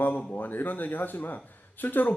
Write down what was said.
하면 뭐하냐 이런 얘기 하지만 실제로.